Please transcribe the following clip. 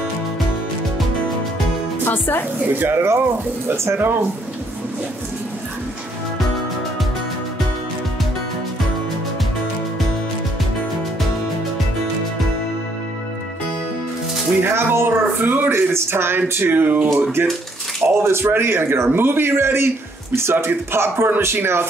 All set? We got it all. Let's head home. We have all of our food. It is time to get all this ready and get our movie ready. We still have to get the popcorn machine out.